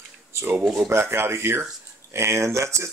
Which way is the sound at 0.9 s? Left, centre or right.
Right.